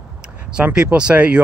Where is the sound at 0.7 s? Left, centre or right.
Centre.